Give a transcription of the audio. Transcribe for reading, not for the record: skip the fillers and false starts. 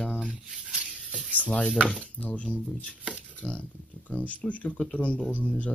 Слайдер должен быть. Так, вот такая вот штучка, в которой он должен лежать.